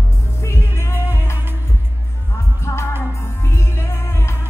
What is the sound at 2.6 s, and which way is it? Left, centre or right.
Music, left.